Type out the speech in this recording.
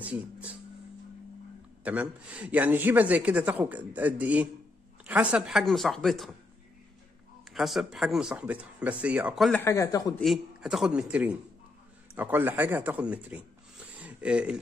نسيت. تمام. يعني جيبه زي كده تاخد قد إيه؟ حسب حجم صاحبتها، حسب حجم صاحبتها، بس هي أقل حاجة هتاخد إيه؟ هتاخد مترين، أقل حاجة هتاخد مترين.